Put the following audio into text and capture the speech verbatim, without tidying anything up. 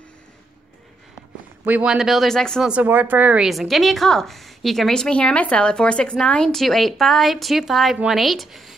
We won the Builders Excellence Award for a reason. Give me a call. You can reach me here on my cell at four six nine, two eight five, two five one eight.